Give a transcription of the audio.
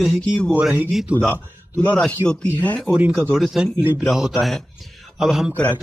रहेगी वो रहेगी तुला। तुला राशि होती है और इनका ज़ोडिएक साइन लिब्रा होता है। अब हम करेक्टर।